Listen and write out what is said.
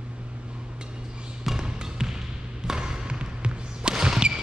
(no speech)